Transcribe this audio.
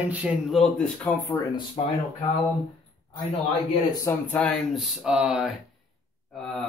Tension, little discomfort in the spinal column. I know I get it sometimes.